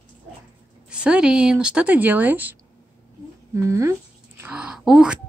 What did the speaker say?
Сорин, что ты делаешь? Ух.